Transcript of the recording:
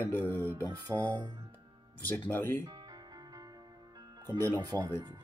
D'enfants? Vous êtes marié? Combien d'enfants avez-vous?